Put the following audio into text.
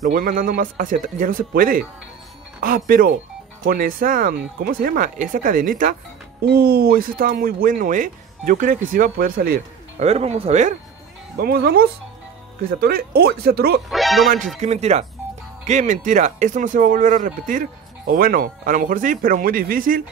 Lo voy mandando más hacia atrás. Ya no se puede. Ah, pero con esa, ¿cómo se llama? Esa cadenita. Eso estaba muy bueno, ¿eh? Yo creía que sí iba a poder salir. A ver, vamos a ver. Vamos, vamos. Que se atore. ¡Oh! Se atoró. No manches, qué mentira. Qué mentira. Esto no se va a volver a repetir. O bueno, a lo mejor sí, pero muy difícil.